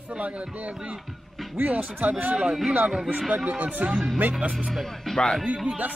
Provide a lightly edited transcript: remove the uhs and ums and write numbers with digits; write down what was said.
Feel like in the DMV, we on some type of shit like we not gonna respect it until you make us respect it. Right. Like we that's.